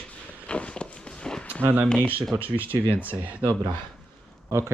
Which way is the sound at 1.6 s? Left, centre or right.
Right.